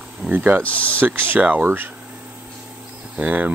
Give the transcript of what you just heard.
We got 6 showers and